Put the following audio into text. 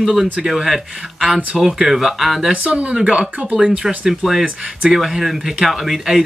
Sunderland to go ahead and talk over, and Sunderland have got a couple interesting players to go ahead and pick out. I mean,